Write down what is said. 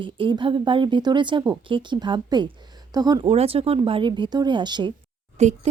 এইভাবে বাড়ির ভেতরে যাব, কে কি ভাববে? তখন ওরা যখন বাড়ির ভেতরে আসে, দেখতে।